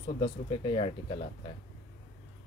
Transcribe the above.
210 रुपये का ये आर्टिकल आता है।